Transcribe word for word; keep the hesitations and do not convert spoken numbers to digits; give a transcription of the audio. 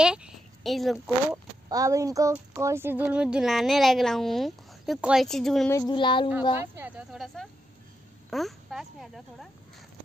इन लोग को अब इनको कौन सी धूल में धुलाने लग रहा हूँ, तो कौन सी धूल में धुला लूंगा। पास में आ जाओ थोड़ा सा। हाँ? पास में आ जाओ थोड़ा।